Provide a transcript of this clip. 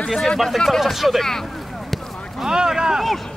Jest Bartek cały czas środek.